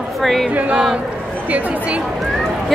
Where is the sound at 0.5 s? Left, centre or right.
Right.